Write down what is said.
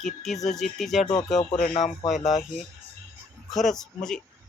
की तिचं जे तिच्या डोक्यावर परिणाम व्हायला हे खरंच म्हणजे.